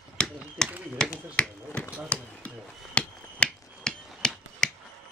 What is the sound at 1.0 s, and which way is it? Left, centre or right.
Finger snapping, centre.